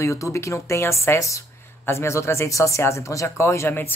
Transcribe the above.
YouTube que não tem acesso às minhas outras redes sociais. Então já corre, já me adiciona.